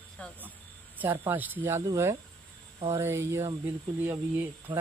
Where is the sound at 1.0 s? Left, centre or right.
Centre.